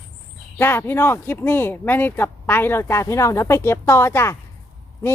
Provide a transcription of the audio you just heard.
จ้าพี่น้องคลิปนี้แม่นิดกลับไปแล้วจ้าพี่น้องเดี๋ยวไปเก็บต่อจ้า